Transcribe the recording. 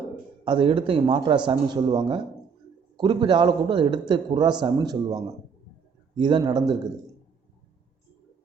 அதை எடுத்து இங்கே மாற்றா சாமின்னு சொல்லுவாங்க. குறிப்பிட்ட ஆளை கூப்பிட்டு அதை எடுத்து குர்ரா சாமின்னு சொல்லுவாங்க. இதுதான் நடந்திருக்குது.